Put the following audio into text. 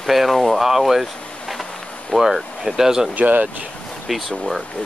Panel will always work. It doesn't judge a piece of work. It